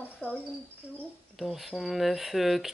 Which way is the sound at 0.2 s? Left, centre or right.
Left.